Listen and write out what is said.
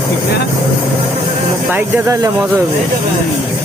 Bike দিয়ে যাইলে মজা হইব।